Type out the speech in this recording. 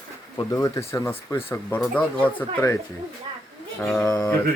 Подивитися на список Борода 23.